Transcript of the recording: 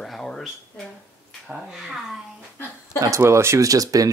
For hours. Yeah. Hi. Hi. That's Willow. She was just binge.